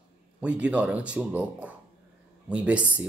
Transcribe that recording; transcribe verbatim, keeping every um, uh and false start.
Um ignorante, um louco, um imbecil.